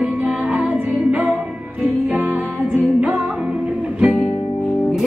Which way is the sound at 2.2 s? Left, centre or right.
Right.